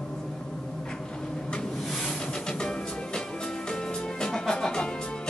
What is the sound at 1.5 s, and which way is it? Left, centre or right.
Music, centre.